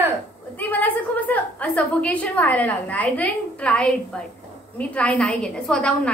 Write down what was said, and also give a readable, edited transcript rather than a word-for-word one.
ते मला असं खूप असं सफोकेशन व्हायला लागलं. I didn't try it, but me try नाही केलं स्वतःहून.